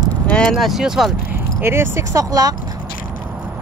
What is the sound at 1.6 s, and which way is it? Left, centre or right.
Speech, right.